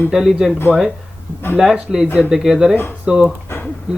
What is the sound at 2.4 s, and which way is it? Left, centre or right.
Speech, centre.